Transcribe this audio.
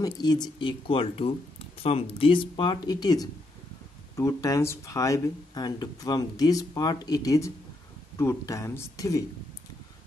Is equal to, from this part it is 2 times 5 and from this part it is 2 times 3.